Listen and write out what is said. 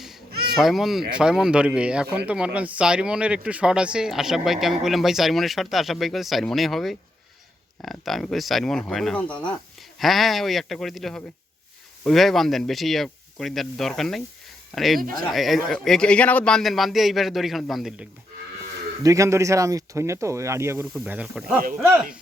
6 মন, 6 মন ধরবে। এখন তো মনে করেন 4 মনের একটু শর্ট আছে। আশরাফ ভাইকে আমি কইলাম, ভাই 4 মনের শর্ট, তো আশরাফ ভাই কইছে 4 মনেই হবে। হ্যাঁ, তা আমি কই 4 মন হয় না। হ্যাঁ, ওই একটা করে দিলে হবে। ওইভাবে বান্ধেন, বেশি ইয়া করে দেওয়ার দরকার নাই। আর এইখানে আবার বান্ধেন, বান্ধিয়ে এই পাশে দড়িখানে বান্ধে লাগবে। দুইখান দড়ি ছাড়া আমি থই না তো, ওই আড়িয়া গরু খুব ভেজাল করে।